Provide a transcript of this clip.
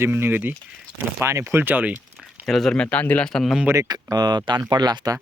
जमीन निघती. त्याला पाणी फुल चालू आहे. त्याला जर मी ताण दिला असता, नंबर एक ताण पडला असता.